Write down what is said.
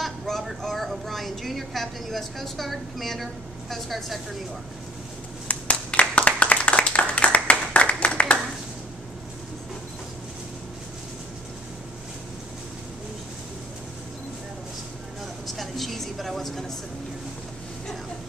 Robert R. O'Brien Jr., Captain, U.S. Coast Guard, Commander, Coast Guard Sector, New York. I know that looks kind of cheesy, but I was going to sit up here. So.